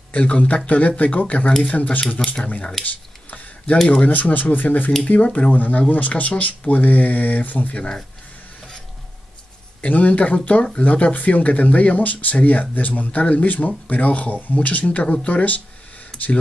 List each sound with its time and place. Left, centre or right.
0.1 s speech: left
2.8 s a sound: left
4.0 s speech: left
9.8 s speech: left